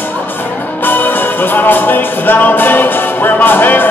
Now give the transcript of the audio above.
'Cause I don't think, where my hair.